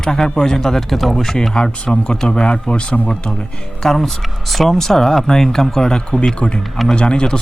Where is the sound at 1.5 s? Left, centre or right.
Left.